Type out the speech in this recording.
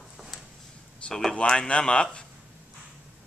So we line them up.